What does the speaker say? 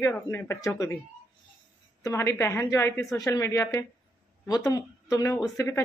और अपने बच्चों को भी। तुम्हारी बहन जो आई थी सोशल मीडिया पे, वो तुमने उससे भी।